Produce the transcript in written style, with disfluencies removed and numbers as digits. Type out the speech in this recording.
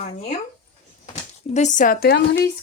10 англійська.